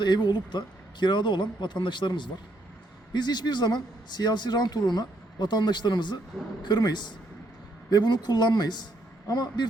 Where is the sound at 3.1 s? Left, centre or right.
Left.